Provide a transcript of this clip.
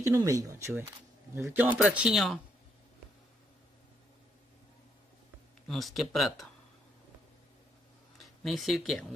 Aqui no meio, ó, deixa eu ver. Aqui é uma pratinha, ó. Nossa, que é prata. Nem sei o que é.